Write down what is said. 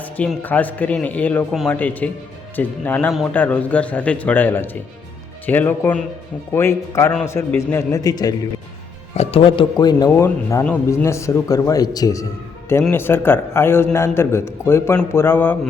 Scheme ખાસ કરીને એ લોકો માટે છે જે નાના મોટા રોજગાર સાથે જોડાયેલા છે, જે લોકોનું કોઈ કારણોસર બિઝનેસ નથી ચાલ્યું અથવા તો કોઈ નવો નાનો બિઝનેસ શરૂ કરવા ઈચ્છે છે. તેમને સરકાર આ યોજના અંતર્ગત કોઈપણ પુરાવા.